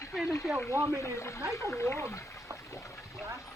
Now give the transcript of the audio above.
You can see how warm it is. It's nice and warm. Yeah.